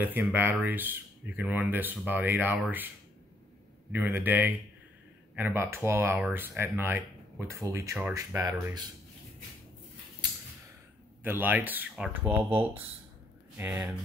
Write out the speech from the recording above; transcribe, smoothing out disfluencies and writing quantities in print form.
Lithium batteries, you can run this about 8 hours during the day and about 12 hours at night with fully charged batteries. The lights are 12 volts and